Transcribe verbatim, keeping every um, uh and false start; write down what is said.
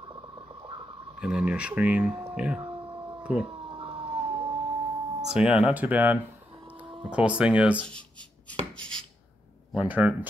And then your screen, yeah, cool. So yeah, not too bad. The coolest thing is, one turn,